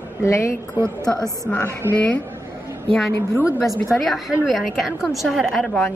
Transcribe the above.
ليكو الطقس ما أحلاه، يعني برود بس بطريقة حلوة، يعني كأنكم شهر 4.